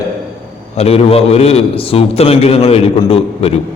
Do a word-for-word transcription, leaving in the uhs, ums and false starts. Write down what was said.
അല്ലെങ്കിൽ ഒരു വ- ഒരു സൂക്തമെങ്കിലും നിങ്ങൾ എഴുതിക്കൊണ്ട് വരൂ.